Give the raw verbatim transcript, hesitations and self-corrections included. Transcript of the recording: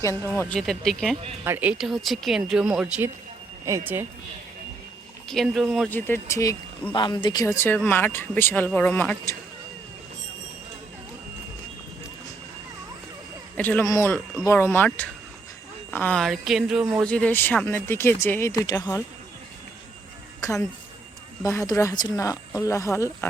কেন্দ্র মসজিদের দিকে। আর এইটা হচ্ছে কেন্দ্রীয় মসজিদ। এই যে কেন্দ্রীয় মসজিদের ঠিক বাম দিকে হচ্ছে মাঠ, বিশাল বড় মাঠ। এটা হলো মূল বড় মাঠ। আর কেন্দ্রীয় মসজিদের সামনের দিকে যে এই দুইটা হল, খান বাহাদুর আহসানুল্লাহ হল।